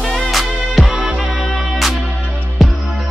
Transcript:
(no speech)